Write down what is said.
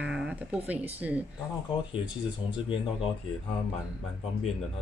的部分也是。搭到高铁，其实从这边到高铁，它蛮方便的，它。